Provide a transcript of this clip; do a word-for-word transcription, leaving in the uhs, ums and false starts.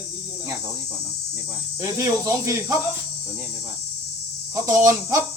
งานสองนี้ก่อนเนาะเรียกว่า เอ ที หกสองสี่ครับ ตัวนี้เรียกว่า ข้อต่ออ่อนครับ